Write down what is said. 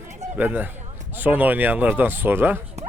Ben de son oynayanlardan sonra.